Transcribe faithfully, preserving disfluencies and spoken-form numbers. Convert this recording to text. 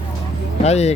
ใครอีก